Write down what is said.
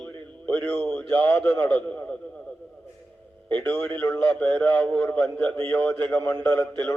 ഒരു ജാഥ നടന്നു. എടൂരിലുള്ള പേരാവൂർ നിയോജക മണ്ഡലത്തിലുള്ള.